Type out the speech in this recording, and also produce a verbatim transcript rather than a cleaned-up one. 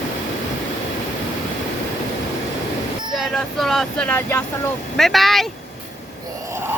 เซราเซราเซรายาสลบ บ๊ายบาย.